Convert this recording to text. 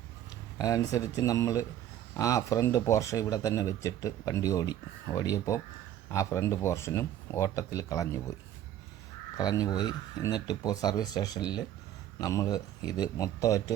അതനുസരിച്ച് നമ്മൾ ആ ഫ്രണ്ട് പോർഷൻ ഇവിടെ തന്നെ വെച്ചിട്ട് വണ്ടി ഓടിയപ്പോൾ ആ ഫ്രണ്ട് പോർഷനും ഓട്ടത്തിൽ കളഞ്ഞു പോയി. എന്നിട്ടിപ്പോൾ സർവീസ് സ്റ്റേഷനിൽ നമ്മൾ ഇത് മൊത്തമായിട്ട്.